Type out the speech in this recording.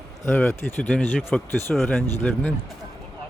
Evet, İTÜ Denizcilik Fakültesi öğrencilerinin.